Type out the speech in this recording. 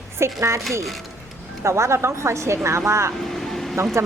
10 นาที แต่ว่าเราต้องคอยเช็คนะว่า น้องจะ